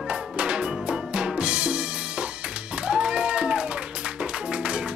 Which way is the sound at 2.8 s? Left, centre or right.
Right.